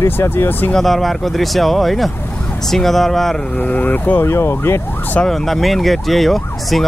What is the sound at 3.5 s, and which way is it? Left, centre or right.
Speech, left.